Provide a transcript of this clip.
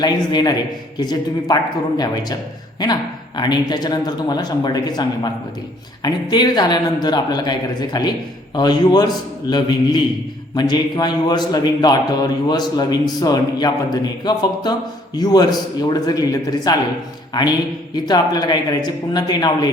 Lines देणार आहे की जे तुम्ही पाठ करून ठेवायच्यात, है ना? आणि त्याच्यानंतर तुम्हाला 100% चांगले मार्क मिळतील. आणि ते झाल्यानंतर आपल्याला काय करायचं आहे? खाली युअर्स लव्हिंगली म्हणजे किंवा yours loving daughter, yours loving son या पद्धतीने किंवा फक्त युअर्स एवढं जर लिहिलं तरी चालेल. आणि इथं आपल्याला काय करायचं? पुन्हा ते नाव.